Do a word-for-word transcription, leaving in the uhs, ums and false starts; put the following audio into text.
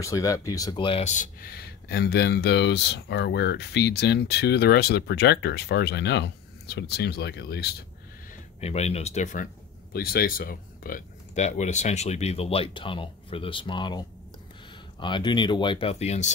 That piece of glass, and then those are where it feeds into the rest of the projector, as far as I know. That's what it seems like, at least. If anybody knows different, please say so. But that would essentially be the light tunnel for this model. Uh, I do need to wipe out the inside.